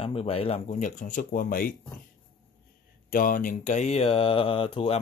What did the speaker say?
87 làm của Nhật, sản xuất qua Mỹ cho những cái thu âm.